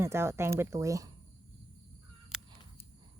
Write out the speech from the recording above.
นะเจ้า แต่งไปตวย